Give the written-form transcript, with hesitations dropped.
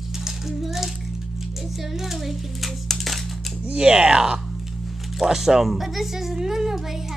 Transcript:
Look, it's another way can this. Yeah! Awesome. But this is nobody.